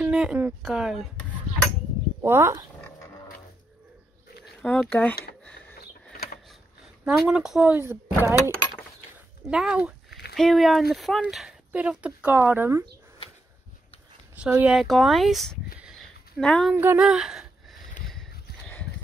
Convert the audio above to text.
It and go. What? Okay. Now I'm going to close the gate. Now, here we are in the front bit of the garden. So yeah, guys. Now I'm gonna